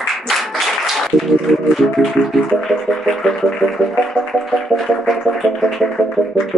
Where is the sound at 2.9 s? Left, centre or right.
Left.